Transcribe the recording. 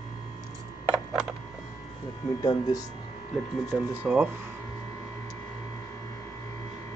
Let me turn this off.